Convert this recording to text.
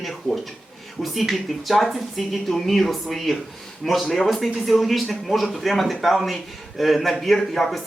Не хочуть. Усі діти вчаться, всі діти у міру своїх можливостей фізіологічних можуть отримати певний набір якось.